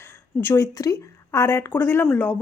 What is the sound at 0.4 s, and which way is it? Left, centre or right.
A woman's voice, left.